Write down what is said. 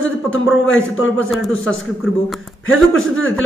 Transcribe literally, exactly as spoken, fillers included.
যদি প্ৰথমবাৰৰ বাবে আহিছে, তলৰ পৰা চেনেলটো ছাবস্ক্ৰাইব কৰিব। ফেচবুক পেজটো।